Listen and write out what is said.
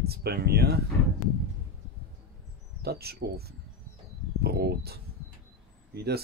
Jetzt bei mir Dutch Ofen Brot. Wie das